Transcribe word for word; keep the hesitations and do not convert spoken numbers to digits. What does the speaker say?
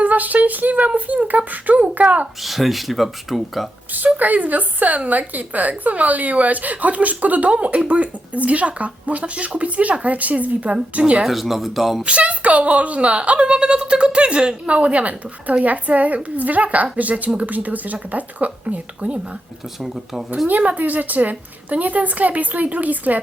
Nazywa Szczęśliwa Mufinka Pszczółka. Szczęśliwa pszczółka. Pszczółka jest wiosenna, Kitek, zawaliłeś. Chodźmy szybko do domu. Ej, bo zwierzaka. Można przecież kupić zwierzaka, jak się jest V I P-em. Czy nie? Można też nowy dom. Wszystko można! A my mamy na to tylko tydzień. Mało diamentów. To ja chcę zwierzaka. Wiesz, że ja ci mogę później tego zwierzaka dać, tylko nie, tu go nie ma. I to są gotowe. Tu nie ma tych rzeczy. To nie ten sklep, jest tutaj drugi sklep.